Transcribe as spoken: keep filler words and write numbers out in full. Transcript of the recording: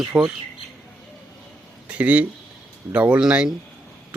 Four three double nine.